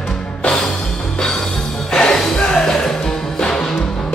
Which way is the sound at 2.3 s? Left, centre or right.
Centre.